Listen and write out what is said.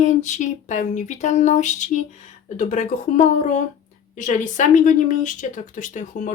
Pełni witalności, dobrego humoru. Jeżeli sami go nie mieliście, to ktoś ten humor